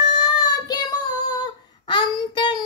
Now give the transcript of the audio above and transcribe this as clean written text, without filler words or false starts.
వాక్యము. అంతం.